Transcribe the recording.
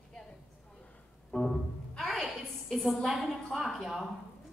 All right, it's 11 o'clock, y'all.